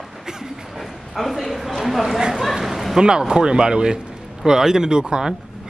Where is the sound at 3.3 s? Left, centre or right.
Right.